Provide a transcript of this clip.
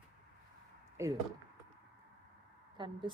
ఇది. కనిపిస్తుంది.